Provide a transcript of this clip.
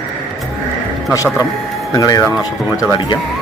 നക്ഷത്രം, നിങ്ങളുടെ ഏതാണ് നക്ഷത്രം എന്ന് വെച്ചാൽ അടിക്കാം.